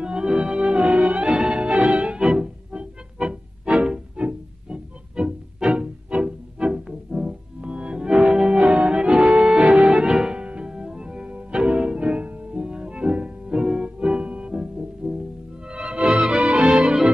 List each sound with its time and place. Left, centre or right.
0.0 s music: centre